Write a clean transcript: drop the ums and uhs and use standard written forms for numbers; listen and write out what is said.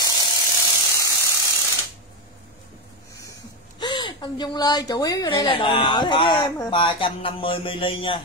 Anh Dung Lê chủ yếu vô đây là đồ nội thôi em hả? 350 ml nha.